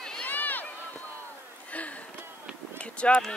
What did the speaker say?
Good job,